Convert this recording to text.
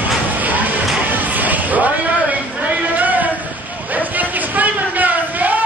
Rightio, he's ready to go. Let's get your screaming going, guys.